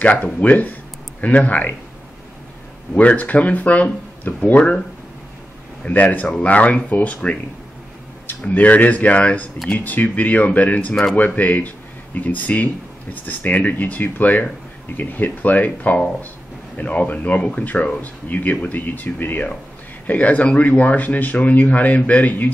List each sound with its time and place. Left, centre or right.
0.0 s speech: left
2.9 s speech: left
5.9 s speech: left
8.4 s speech: left